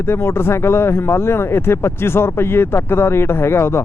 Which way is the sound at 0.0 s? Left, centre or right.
Left.